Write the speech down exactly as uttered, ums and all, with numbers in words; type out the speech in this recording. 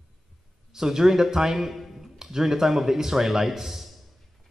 So during the time, during the time of the Israelites,